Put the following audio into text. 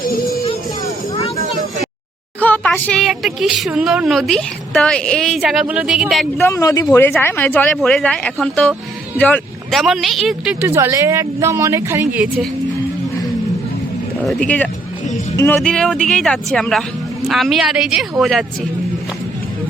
দেখো পাশেই একটা কি সুন্দর নদী। তো এই জায়গাগুলো দিয়ে কিন্তু একদম নদী ভরে যায়, মানে জলে ভরে যায়। এখন তো জল তেমন নেই, একটু একটু জলে একদম অনেকখানি গিয়েছে। তো ওদিকে নদীর ওদিকেই যাচ্ছি আমরা, আমি আর এই যে ও যাচ্ছি।